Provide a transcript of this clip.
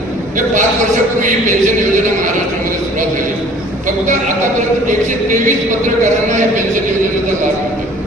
हे 5 वर्षापूर्वी ही पेन्शन योजना महाराष्ट्रामध्ये सुरुवात झाली. फक्त आतापर्यंत 123 पत्रकारांना या पेन्शन योजनेचा लाभ मिळतो.